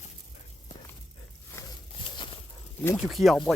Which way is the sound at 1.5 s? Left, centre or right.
Centre.